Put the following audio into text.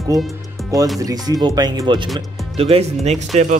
आपको calls receive हो पाएंगे वॉच में। तो guys next step.